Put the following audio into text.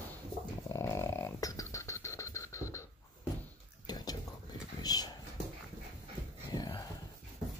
Oh, Jaja kok pipis. Ya.